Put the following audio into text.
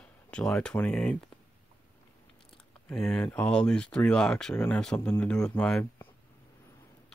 July 28th. And all these three locks are going to have something to do with my